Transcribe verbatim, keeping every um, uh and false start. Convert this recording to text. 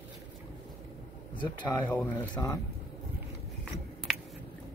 Zip tie holding this on.